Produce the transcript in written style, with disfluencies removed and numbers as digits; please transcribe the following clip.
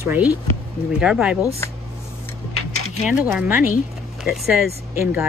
Right? We read our Bibles. We handle our money that says, in God.